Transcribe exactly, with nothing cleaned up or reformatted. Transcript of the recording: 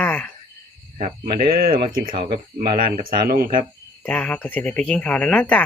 ครับมาเด้อมากินข้าวกับมาลานกับสาวนงครับ จ้าเฮาก็สิได้ไปกินข้าวแล้วเนาะจ้า